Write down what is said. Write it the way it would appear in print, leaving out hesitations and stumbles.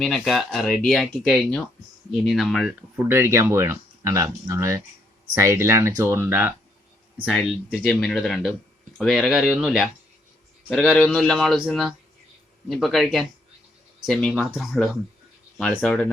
മീനൊക്കെ റെഡിയാക്കി കഴിഞ്ഞു. ഇനി നമ്മൾ ഫുഡ് കഴിക്കാൻ പോകണം. കണ്ടാ, നമ്മൾ സൈഡിലാണ് ചോറിന്റെ സൈഡിൽ ഇത്തിരി ചെമ്മീൻ എടുത്തിട്ടുണ്ട്. വേറെ കറിയൊന്നുമില്ല, വേറെ കറിയൊന്നുമില്ല മാളൂസിന്ന്. ഇനിയിപ്പോൾ കഴിക്കാൻ ചെമ്മീൻ മാത്രമുള്ളൂ. മാളൂസ് അവിടെ.